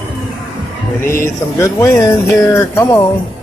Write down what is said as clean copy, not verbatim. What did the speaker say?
We need some good wind here. Come on.